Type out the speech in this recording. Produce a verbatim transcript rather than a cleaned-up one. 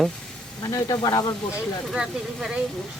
মানে ওইটা বরাবর বসলো। এই দিলি পরেই।